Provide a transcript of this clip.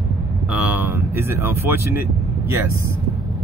Is it unfortunate? Yes.